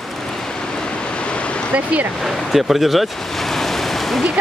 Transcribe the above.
Зафира. Тебе продержать? Иди.